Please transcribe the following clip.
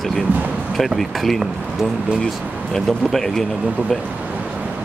Again, try to be clean. Don't use and don't put back again. Don't put back.